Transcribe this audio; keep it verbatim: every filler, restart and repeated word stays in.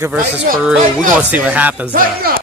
Versus Peru. We're gonna see what happens though.